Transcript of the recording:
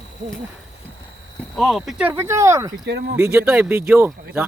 Oh, picture, picture! Picture mo. Video to eh, video.